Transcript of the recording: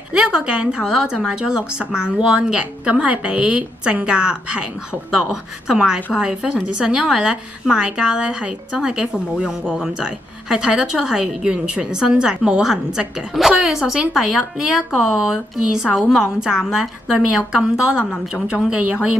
呢一個鏡頭咧，我就買咗60萬 won 嘅，咁係比正價平好多，同埋佢係非常之新，因為咧賣家咧係真係幾乎冇用過咁滯，係睇得出係完全新淨冇痕跡嘅。咁所以首先第一，呢一個二手網站咧，裡面有咁多林林總總嘅嘢可以。